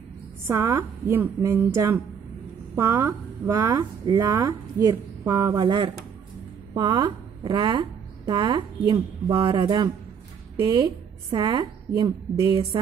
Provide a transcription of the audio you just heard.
ச இம் நெஞ்சம். ப வ ல இர் பாவலர். ப ர த இம் பாரதம். தே ச இம் தேசம்.